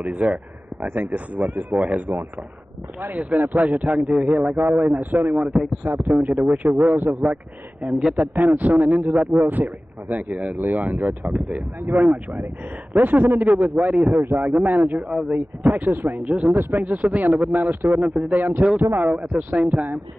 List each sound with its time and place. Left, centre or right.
0.0 s a man's voice: right
16.3 s a man's voice: right